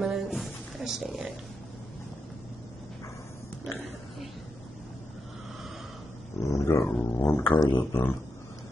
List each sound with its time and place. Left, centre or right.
0.0 s a sound: centre
6.4 s dog: left
6.8 s speech: left